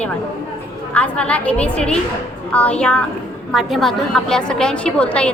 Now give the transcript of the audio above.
धन्यवाद. आज मला ABCD या माध्यमातून आपल्या सगळ्यांशी बोलता येत.